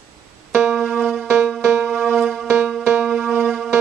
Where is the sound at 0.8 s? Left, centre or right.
Centre.